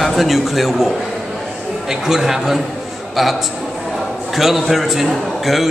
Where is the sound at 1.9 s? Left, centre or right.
Centre.